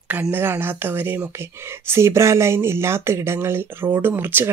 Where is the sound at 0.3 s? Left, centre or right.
Right.